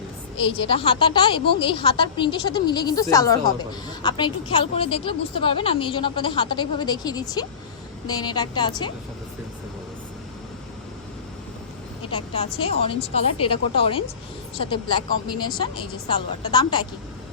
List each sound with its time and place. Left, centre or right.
0.7 s a woman's voice: centre
12.1 s a woman's voice: centre